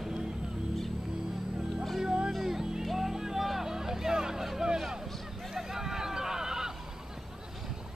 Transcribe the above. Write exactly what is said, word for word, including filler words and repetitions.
Arriba, Beni.